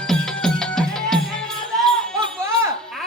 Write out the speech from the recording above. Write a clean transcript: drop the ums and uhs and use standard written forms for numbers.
அப்பா.